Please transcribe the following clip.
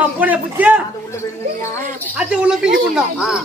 பூனைய புடிச்சு அது உள்ள பிங்கி புண்ணா.